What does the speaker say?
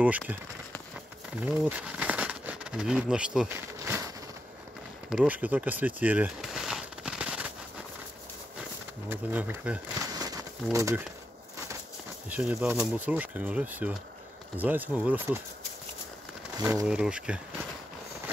Рожки. Ну вот видно, что рожки только слетели. Вот у него какой лобик. Еще недавно был с рожками, уже все. За зиму вырастут новые рожки.